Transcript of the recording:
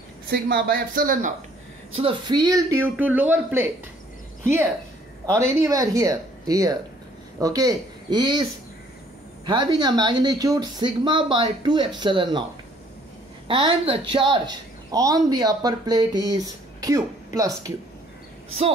Sigma by epsilon naught. So the field due to lower plate here or anywhere here, okay, is having a magnitude sigma by 2 epsilon naught, and the charge on the upper plate is Q plus Q. So